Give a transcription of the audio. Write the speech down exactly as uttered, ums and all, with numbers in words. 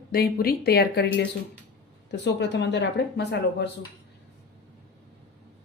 દહીંપુરી તૈયાર કરી લેશું. તો સૌપ્રથમ અંદર આપણે મસાલો ભરશું.